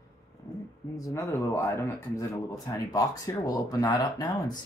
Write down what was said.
There's another little item that comes in a little tiny box here. We'll open that up now and see.